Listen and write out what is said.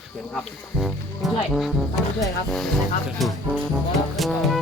เชิญครับ ผู้ช่วย ผู้ช่วยครับเชิญครับ